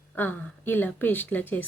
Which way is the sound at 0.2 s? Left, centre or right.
Left.